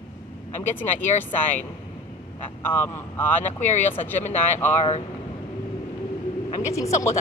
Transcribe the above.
I'm getting an air sign, an Aquarius, a Gemini, or I'm getting something about